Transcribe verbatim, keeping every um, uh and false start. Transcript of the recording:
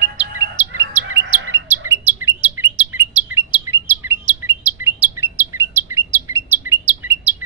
(no speech)